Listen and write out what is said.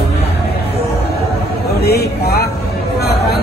เอาดีขวา5 ครั้ง